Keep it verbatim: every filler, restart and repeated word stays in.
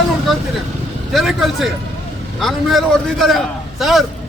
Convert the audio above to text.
ನೋಡ್ಕೊಂತೀನಿ, ಜನ ಕಳ್ಸಿ. ನನ್ನ ಮೇಲೆ ಹೊಡೆದಿದ್ದಾರೆ ಸರ್.